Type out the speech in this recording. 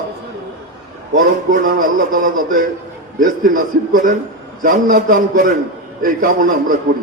পরম করুণাময় আল্লাহ তাআলা যাতে বেহেশতি নাসিব করেন, জান্নাত দান করেন, এই কামনা আমরা করি।